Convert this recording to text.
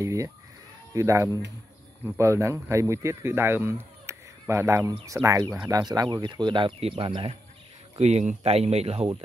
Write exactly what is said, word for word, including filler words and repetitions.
វាគឺដើមអំពិលហ្នឹងហើយមួយទៀតគឺដើមបាទដើមស្ដៅបាទដើមស្ដៅក៏គេធ្វើដើមទៀបបានដែរគឺយើងតែងមែករហូត។